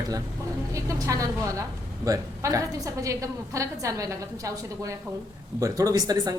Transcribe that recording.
वाटला? एकदम छान अनुभव आला. 15 दिवसात म्हणजे एकदम फरकच जाणवायला लागला तुमच्या औषध गोळ्या खाऊन. बरं, थोडं विस्तारित सांग.